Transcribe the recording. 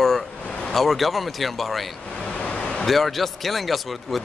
Our government here in Bahrain. They are just killing us with.